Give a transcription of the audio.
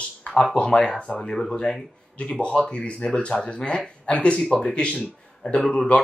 आपको हमारे यहाँ से अवेलेबल हो जाएंगे, जो कि बहुत ही रीजनेबल चार्जेस में है। MKC publication www.